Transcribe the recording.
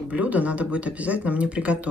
Блюдо надо будет обязательно мне приготовить.